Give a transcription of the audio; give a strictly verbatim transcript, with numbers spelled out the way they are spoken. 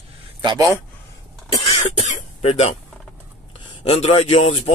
Tá bom? Perdão. Android onze.